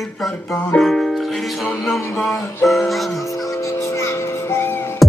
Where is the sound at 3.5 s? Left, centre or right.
Left.